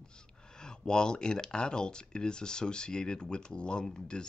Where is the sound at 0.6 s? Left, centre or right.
Centre.